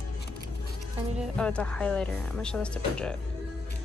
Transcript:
I need it. Oh, it's a highlighter. I'm gonna show this to Bridget.